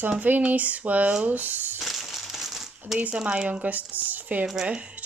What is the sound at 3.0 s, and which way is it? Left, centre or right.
Speech, right.